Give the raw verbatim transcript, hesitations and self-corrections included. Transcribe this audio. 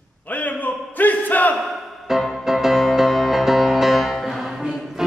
I am a Christian!